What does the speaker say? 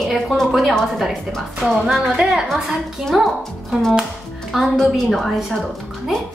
この子に合わせたりしてます。そうなので、まあ、さっきのこの&B のアイシャドウとかね。